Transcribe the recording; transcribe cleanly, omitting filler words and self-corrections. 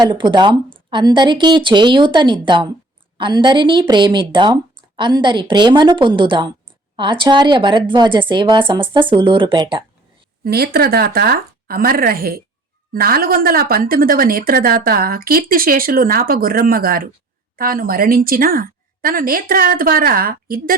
కలుపుదాం, అందరికీ చేయూతనిద్దాం, అందరినీ ప్రేమిద్దాం, అందరి ప్రేమను పొందుదాం. ఆచార్య భరద్వాజ సేవా సంస్థ, సూళ్లూరుపేట. నేత్రదాత అమర్ రహే. 419వ నేత్రదాత కీర్తిశేషులు నాప గుర్రమ్మ గారు. తాను మరణించినా తన నేత్రాల ద్వారా ఇద్దరు.